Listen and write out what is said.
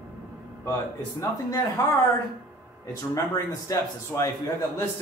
But it's nothing that hard. It's remembering the steps. That's why if you have that list